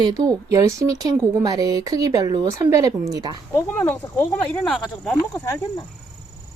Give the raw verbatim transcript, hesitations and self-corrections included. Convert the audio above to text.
그래도 열심히 캔 고구마를 크기별로 선별해 봅니다. 고구마 농사, 고구마 이래 나와가지고 밥 먹고 살겠나?